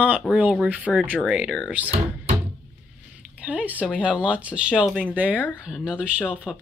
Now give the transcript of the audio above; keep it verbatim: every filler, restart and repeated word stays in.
Not real refrigerators. Okay, so we have lots of shelving there. Another shelf up